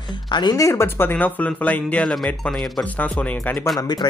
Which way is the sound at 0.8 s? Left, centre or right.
Left.